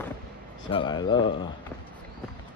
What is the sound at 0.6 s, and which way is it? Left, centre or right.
Speech, centre.